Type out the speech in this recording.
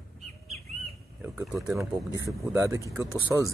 É o que eu tô tendo um pouco de dificuldade aqui, que eu tô sozinho.